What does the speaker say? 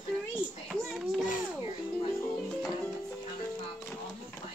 Three. Let's go. Here, it would run all new cabinets, countertops, all new appliances.